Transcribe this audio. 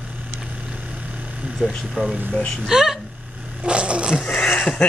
It's actually probably the best she's done.